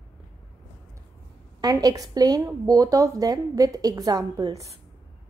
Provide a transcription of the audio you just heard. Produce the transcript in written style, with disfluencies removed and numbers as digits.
And explain both of them with examples.